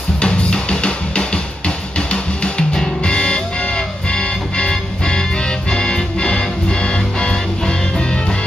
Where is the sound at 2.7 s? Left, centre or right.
Centre.